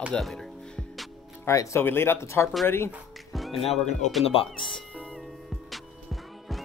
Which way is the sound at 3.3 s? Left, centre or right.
Centre.